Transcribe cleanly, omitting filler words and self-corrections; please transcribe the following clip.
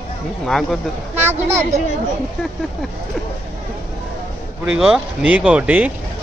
నాకొద్దు. నాకు కూడా వద్దు. ఇప్పుడు ఇగో నీకొకటి.